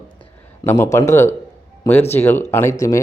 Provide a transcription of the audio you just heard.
நம்ம பண்ணுற முயற்சிகள் அனைத்துமே.